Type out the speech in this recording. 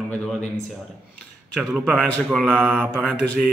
Non vedo l'ora di iniziare. Certo, Luparense con la parentesi